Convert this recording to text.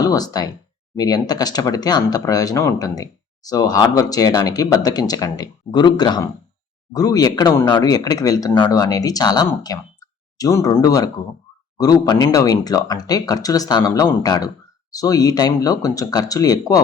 వస్తాయి. మీరు ఎంత కష్టపడితే అంత ప్రయోజనం ఉంటుంది. So hard work చేయడానికి బద్దకించకండి. గురుగ్రహం. గురువు ఎక్కడ ఉన్నాడు, ఎక్కడికి వెళ్తున్నాడు అనేది చాలా ముఖ్యం. జూన్ 2 వరకు గురువు 12వ ఇంట్లో అంటే ఖర్చుల స్థానంలో ఉంటాడు. సో ఈ టైంలో కొంచెం ఖర్చులు ఎక్కువ.